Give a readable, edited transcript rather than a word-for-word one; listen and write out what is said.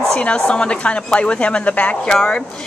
You know, someone to kind of play with him in the backyard.